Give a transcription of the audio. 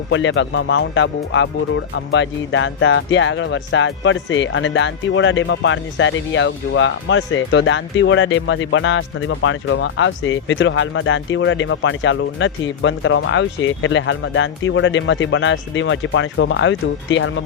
ઉપરલા ભાગમાં mount Abu, Abu road, Ambaji, Danta ત્યાં આગળ વરસાદ પડશે અને દાંતીવાડા ડેમમાં પાણીની સારી એવી આવક જોવા મળશે. તો દાંતીવાડા ડેમમાંથી બનાસ નદીમાં પાણી છોડવામાં આવશે. મિત્રો, હાલમાં દાંતીવાડા ડેમમાં પાણી ચાલુ નથી, બંધ કરવામાં આવ્યું છે. એટલે હાલમાં દાંતીવાડા ડેમમાંથી બનાસ નદીમાં જે પાણી છોડવામાં આવ્યું હતું તે હાલમાં.